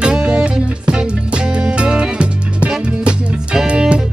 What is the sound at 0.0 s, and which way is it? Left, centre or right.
Music, centre.